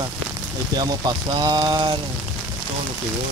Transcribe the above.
Ahí te vamos a pasar todo lo que vos.